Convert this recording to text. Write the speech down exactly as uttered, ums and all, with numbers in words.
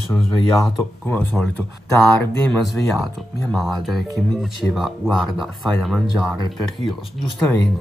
Sono svegliato come al solito tardi, mi ha svegliato mia madre che mi diceva: guarda, fai da mangiare, perché io giustamente